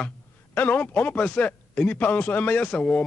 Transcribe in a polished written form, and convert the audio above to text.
Ɛna wɔpɛ sɛ nnipa nso mmɛyɛ sɛ wɔn.